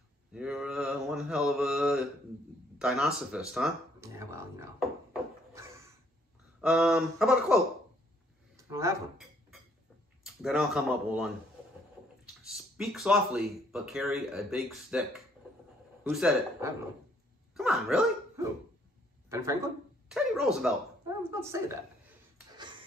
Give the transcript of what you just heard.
You're one hell of a dinosophist, huh? Yeah, well, you know. How about a quote? I don't have one. Then I'll come up with one. Speak softly, but carry a big stick. Who said it? I don't know. Come on, really? Who? Ben Franklin? Teddy Roosevelt. I was about to say that.